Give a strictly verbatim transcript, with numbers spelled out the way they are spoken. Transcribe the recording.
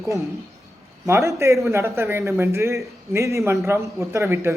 மறுதேர்வு நடத்த வேண்டும் என்று நீதிமன்றம் உத்தரவிட்டது.